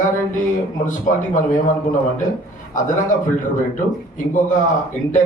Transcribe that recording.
సంగారెడ్డి మున్సిపాలిటీకి మనం ఏమనుకున్నామంటే అదనంగా ఫిల్టర్ పెట్టు, ఇంకొక ఇంటెక్.